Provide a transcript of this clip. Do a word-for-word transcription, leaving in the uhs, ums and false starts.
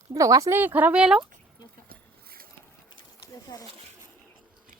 इकडं वास लई खराब यायला हो.